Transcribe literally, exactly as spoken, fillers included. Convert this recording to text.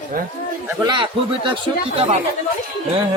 এগুলা খুবই টেকসই, টিকা ভালো। হ্যাঁ।